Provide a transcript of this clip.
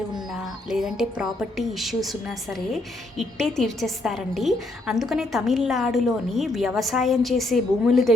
ఉన్నా లేదంటే property issues ఉన్నా సరే ఇట్టే తీర్చేస్తారండి. అందుకనే తమిళనాడులోని వ్యవసాయం చేసే భూముల.